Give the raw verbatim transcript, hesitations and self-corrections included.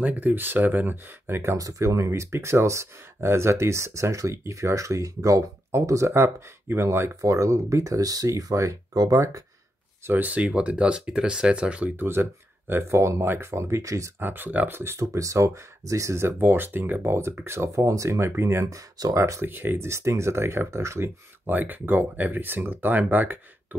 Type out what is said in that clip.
Negative seven when it comes to filming with Pixels. Uh, that is essentially if you actually go out of the app, even like for a little bit. Let's see if I go back. So you see what it does, it resets actually to the uh, phone microphone, which is absolutely, absolutely stupid. So this is the worst thing about the Pixel phones, in my opinion. So I absolutely hate these things that I have to actually like go every single time back to